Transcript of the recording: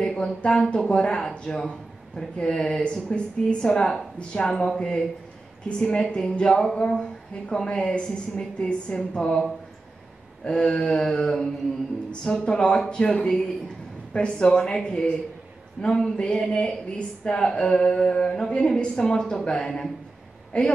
Con tanto coraggio, perché su quest'isola diciamo che chi si mette in gioco è come se si mettesse un po' sotto l'occhio di persone che non viene vista molto bene. E io